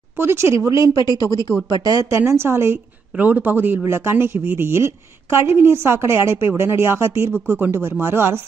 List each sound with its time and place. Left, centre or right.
0.2 s speech: right
3.2 s speech: right